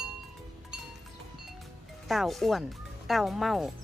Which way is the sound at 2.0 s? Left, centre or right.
Centre.